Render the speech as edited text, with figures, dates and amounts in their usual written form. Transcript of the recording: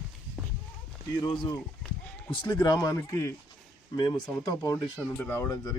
ఈరోజు కుస్లి గ్రామానికి మేము సమతా ఫౌండేషన్ నుండి రావడం జరిగింది.